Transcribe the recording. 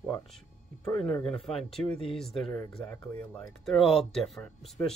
Watch. You're probably never going to find two of these that are exactly alike. They're all different, especially.